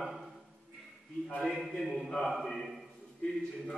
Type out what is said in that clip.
Di alette montate su steli centrali.